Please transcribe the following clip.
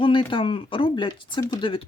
Вони там роблять, це буде.